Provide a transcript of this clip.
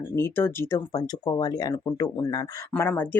నీతో జీవితం పంచుకోవాలి అనుకుంటూ ఉన్నాను. మన మధ్య.